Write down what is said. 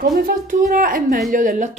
Come fattura è meglio della.